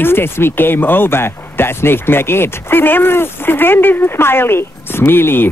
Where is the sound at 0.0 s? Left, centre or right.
Left.